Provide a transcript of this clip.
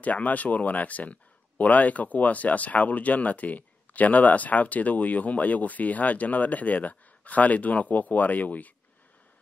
Acmaasha wan wanaagsan. Ulaa'ika kuwaasi asxaabuuljannati, jannada asxaabteeda weeye, hum ayagu fiihaa jannada dhexdeeda khaaliduuna kuwa ku waaraya weeye.